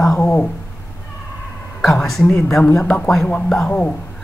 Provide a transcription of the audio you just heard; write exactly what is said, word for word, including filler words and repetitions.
Baho kawasine damu ya bakwahe wa baho.